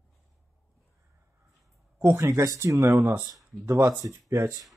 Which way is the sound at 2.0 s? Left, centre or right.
Right.